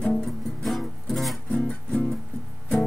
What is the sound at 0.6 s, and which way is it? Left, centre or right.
Music, centre.